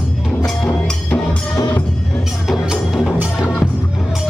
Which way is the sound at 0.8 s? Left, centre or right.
Centre.